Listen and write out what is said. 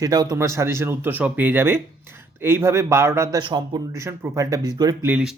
সেটাও তোমরা সাজেশন উত্তর সহ পেয়ে যাবে। এইভাবে 12টা অধ্যায় সম্পূর্ণ টিউশন প্রোফাইলটা ভিজিট করে প্লে লিস্ট।